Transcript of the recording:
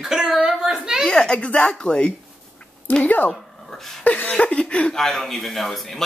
Couldn't remember his name. Yeah, exactly. There you go. I don't remember. I don't even know his name.